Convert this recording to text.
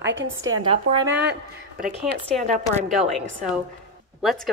I can stand up where I'm at, but I can't stand up where I'm going. So let's go.